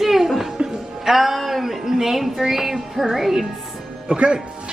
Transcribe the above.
Name 3 parades. Okay.